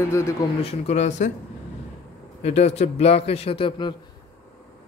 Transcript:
যদি কম্বিনেশন করা আছে। এটা হচ্ছে ব্ল্যাকের সাথে আপনার।